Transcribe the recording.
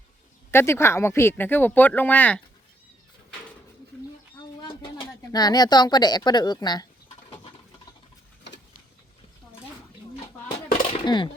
กระติบข้าวหมักผิกนะคือบ่ปลดลงมา เอาว่างแค่นั้นแหละจัง น่ะเนี่ยตองปลาแดกปลาเดือกนะ